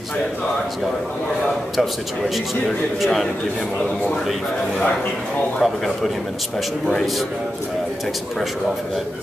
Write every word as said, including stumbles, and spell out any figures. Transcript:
He's got a, he's got a tough situation, so they're, they're trying to give him a little more relief, and then probably gonna put him in a special brace uh, to take some pressure off of that.